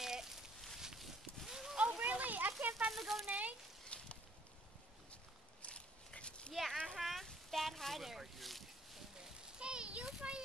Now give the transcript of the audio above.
Oh, really? I can't find the golden egg? Yeah, uh-huh. Bad hider. Hey, you find.